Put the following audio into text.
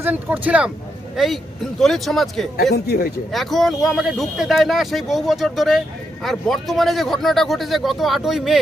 করছিলাম এই দলিত সমাজকে। এখন কি হয়েছে? এখন ও আমাকে ঢুকতে দেয় না সেই বহু বছর ধরে। আর বর্তমানে যে ঘটনাটা ঘটেছে গত 8ই মে।